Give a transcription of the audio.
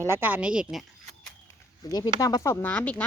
แล้วก็อันนี้อีกเนี่ย เดี๋ยวยายพินต้องผสมน้ำอีกนะ